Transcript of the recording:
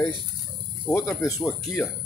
Outra pessoa aqui, ó.